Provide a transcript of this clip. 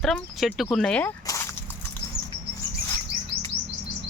మాత్రం చెట్టుకున్నాయే.